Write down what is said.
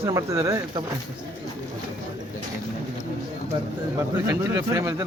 ಮಾಡ್ತಿದ್ದಾರೆ. ಬರ್ತದೆ, continue frame ಇದೆ.